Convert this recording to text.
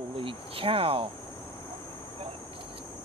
Holy cow.